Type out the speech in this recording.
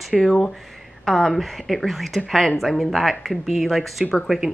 2. It really depends. I mean, that could be like super quick and